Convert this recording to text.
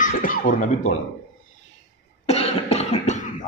ஒரு நபித்தோழர்.